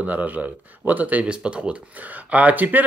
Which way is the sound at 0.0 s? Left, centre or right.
Right.